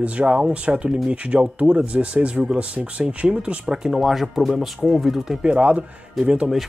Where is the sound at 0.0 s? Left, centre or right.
Right.